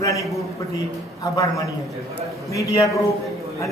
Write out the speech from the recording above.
Group વતી આભાર માનીએ છીએ. મીડિયા ગ્રુપ અને.